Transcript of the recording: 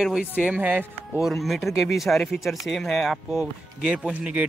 वही सेम है और मीटर के भी सारे फीचर सेम है। आपको गियर पहुंचने के।